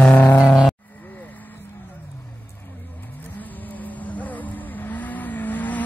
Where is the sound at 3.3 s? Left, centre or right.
Left.